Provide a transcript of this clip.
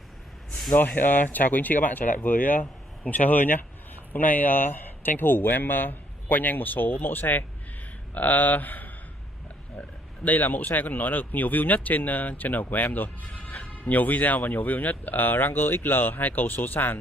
Rồi, chào quý anh chị các bạn trở lại với Hùng Xe Hơi nhé. Hôm nay tranh thủ em quay nhanh một số mẫu xe. Đây là mẫu xe có thể nói được nhiều view nhất trên channel của em rồi. Nhiều video và nhiều view nhất. Ranger XL hai cầu số sàn.